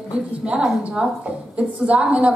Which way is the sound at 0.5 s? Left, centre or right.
Centre.